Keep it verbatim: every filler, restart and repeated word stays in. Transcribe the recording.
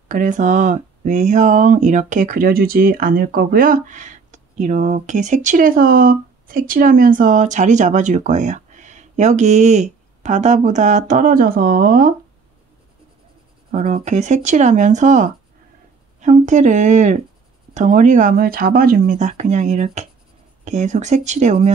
그래서 외형 이렇게 그려주지 않을 거고요. 이렇게 색칠해서 색칠하면서 자리 잡아줄 거예요. 여기 바다보다 떨어져서 이렇게 색칠하면서 형태를, 덩어리감을 잡아줍니다. 그냥 이렇게 계속 색칠해 오면.